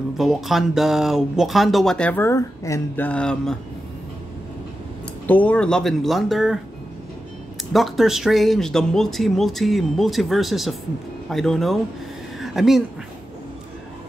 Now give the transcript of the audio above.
Wakanda whatever, and Thor, Love and Blunder, Doctor Strange, the multiverses of, I don't know. I mean,